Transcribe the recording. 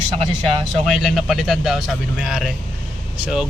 Na kasi siya. So ngayon lang napalitan daw, sabi ng may-ari. So